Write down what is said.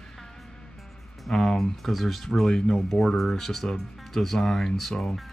Because there's really no border, it's just a design. So